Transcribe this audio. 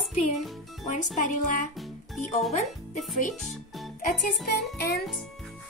Spoon, one spatula, the oven, the fridge, a teaspoon and